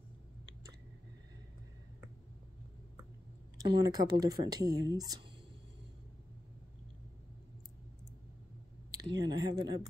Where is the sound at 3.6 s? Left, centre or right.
Centre.